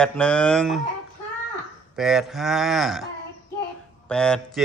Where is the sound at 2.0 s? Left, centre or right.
Centre.